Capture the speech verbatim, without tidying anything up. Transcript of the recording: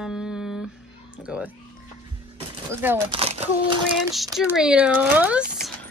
Um, we'll go with, we'll go with the Cool Ranch Doritos.